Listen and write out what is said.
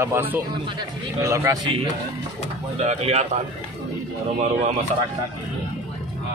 Masuk ke lokasi, sudah kelihatan rumah-rumah masyarakat.